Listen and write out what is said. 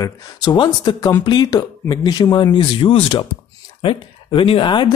So once the complete magnesium ion is used up, right, when you add the